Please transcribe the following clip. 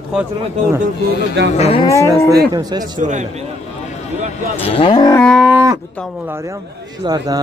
Qochirmay to'g'ri to'g'ri. Bunisini ham ko'rayotgan bo'lsangiz chiroyli. Bu tomonlari ham shulardan.